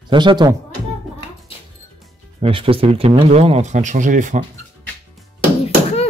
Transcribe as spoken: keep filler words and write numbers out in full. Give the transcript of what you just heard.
Ça, chaton? Ouais, je sais pas si t'as vu le camion dehors, on est en train de changer les freins. Les freins?